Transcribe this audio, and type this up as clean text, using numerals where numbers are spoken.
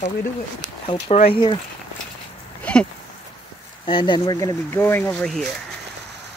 How we do it. Helper right here. And then we're gonna be going over here.